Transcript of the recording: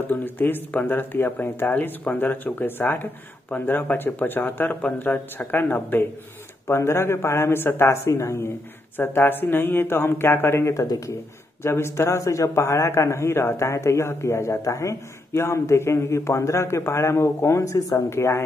दूनी 30, 15 तिया 45, 15 चौके 60, 15 पाँचे 75, 15 छक्का 90। 15 के पहाड़ा में 87 नहीं है, 87 नहीं है तो हम क्या करेंगे? तो देखिए जब इस तरह से जब पहाड़ा का नहीं रहता है तो यह किया जाता है, यह हम देखेंगे कि 15 के पहाड़ा में वो कौन सी संख्या है।